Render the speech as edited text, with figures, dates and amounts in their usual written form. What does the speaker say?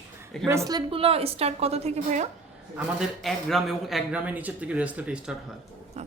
ব্রেসলেটগুলো start কত থেকে ভাইয়া? আমাদের 1 গ্রাম এবং 1 গ্রামের নিচের থেকে ব্রেসলেট স্টার্ট হয়।